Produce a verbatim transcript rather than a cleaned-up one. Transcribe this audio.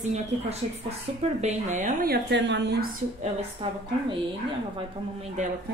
Aqui que eu achei que ficou super bem nela, e até no anúncio ela estava com ele, ela vai pra mamãe dela com